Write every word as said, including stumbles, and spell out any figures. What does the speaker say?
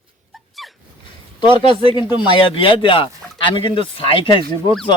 তোর কাছে কিন্তু মায়া বিয়া দেয়া আমি কিন্তু ছাই খাইছি, বুঝছ?